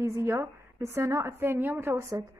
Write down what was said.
الإنجليزية للسنة الثانية متوسط.